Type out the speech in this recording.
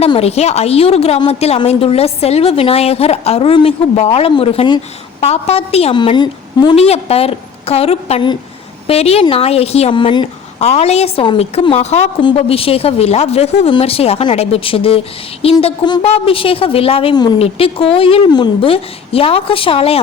அருகே ஐயூர் கிராமத்தில் அமைந்துள்ள செல்வ விநாயகர் அருள்மிகு பாலமுருகன், பாப்பாத்தி அம்மன், முனியப்பர், கருப்பன், பெரிய நாயகி அம்மன் ஆலய சுவாமிக்கு மகா கும்பாபிஷேக விழா வெகு விமர்சையாக நடைபெற்றது. இந்த கும்பாபிஷேக விழாவை முன்னிட்டு கோயில் முன்பு யாகசாலை.